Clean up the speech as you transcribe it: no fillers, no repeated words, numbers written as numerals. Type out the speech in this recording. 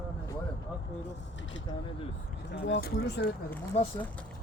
Var ya. Ak kuyruk iki tane düz. Bir Bu akkuyruğu seyretmedim. Bu nasıl?